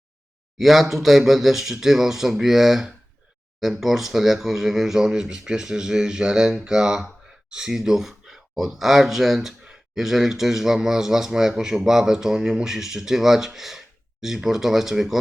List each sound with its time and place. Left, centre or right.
0.6 s speech: centre